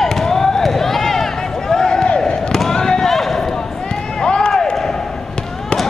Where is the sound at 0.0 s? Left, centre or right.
Centre.